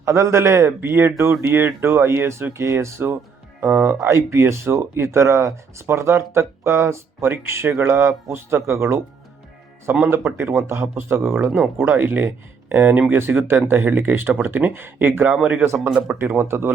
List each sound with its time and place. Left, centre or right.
0.0 s speech: right
10.1 s speech: right
15.6 s speech: right